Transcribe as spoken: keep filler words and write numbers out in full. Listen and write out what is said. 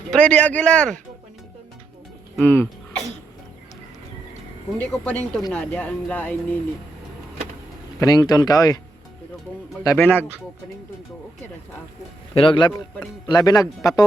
Freddy Aguilar. Mm. Kung di ko panington na, diya ang laay nini. Panington ka oy. Pero kung Labi nag- ko panington ko, okay ra sa ako. Pero lab, Ko panington. labi nag pato.